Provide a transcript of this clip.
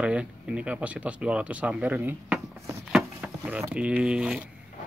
Ya. Ini kapasitas 200 ampere ini. Berarti.